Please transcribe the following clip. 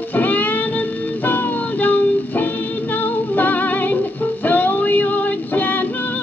Cannonball, don't pay no mind, though you're gentle.